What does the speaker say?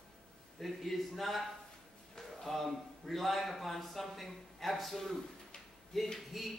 That is not relying upon something absolute. He